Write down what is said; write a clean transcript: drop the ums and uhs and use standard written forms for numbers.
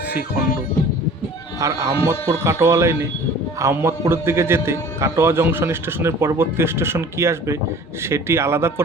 শ্রীখণ্ড। আর আহমদপুর কাটোয়া লাইনে আহমদপুরের দিকে যেতে কাটোয়া জংশন স্টেশনের পরবর্তী স্টেশন কী আসবে সেটি আলাদা করে।